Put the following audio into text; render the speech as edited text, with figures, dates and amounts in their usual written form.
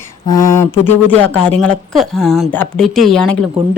പുതിയ പുതിയ കാര്യങ്ങളൊക്കെ അപ്ഡേറ്റ് ചെയ്യുകയാണെങ്കിലും.